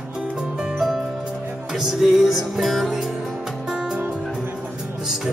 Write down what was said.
Yes, it is merrily. The